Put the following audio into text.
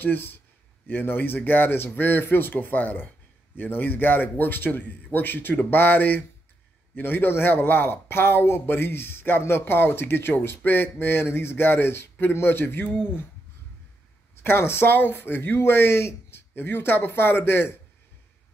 You know, he's a guy that's a very physical fighter. You know, he's a guy that works you to the body. You know, he doesn't have a lot of power, but he's got enough power to get your respect, man. And he's a guy that's pretty much, if you kind of soft, if you the type of fighter that